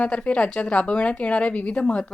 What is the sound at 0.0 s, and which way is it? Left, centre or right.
Speech, left.